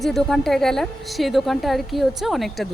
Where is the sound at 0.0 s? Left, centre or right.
Centre.